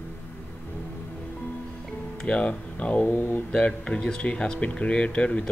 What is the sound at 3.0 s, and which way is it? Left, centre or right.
Speech, left.